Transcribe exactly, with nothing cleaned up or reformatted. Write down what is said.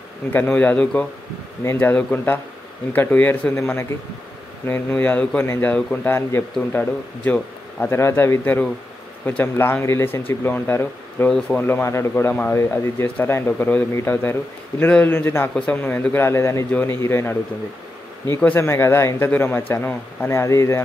ఇంకా నువ్వు చదువుకో, నేను చదువుకుంటా, ఇంకా టూ ఇయర్స్ ఉంది మనకి, నేను నువ్వు చదువుకో నేను చదువుకుంటా అని చెప్తూ ఉంటాడు జో. ఆ తర్వాత ఇద్దరు కొంచెం లాంగ్ రిలేషన్షిప్లో ఉంటారు. రోజు ఫోన్లో మాట్లాడుకోవడం అది అది చేస్తారు. అండ్ ఒక రోజు మీట్ అవుతారు. ఇన్ని రోజుల నుంచి నా కోసం నువ్వు ఎందుకు రాలేదని జోని హీరోయిన్ అడుగుతుంది. నీకోసమే కదా ఇంత దూరం వచ్చాను అని అది ఇది.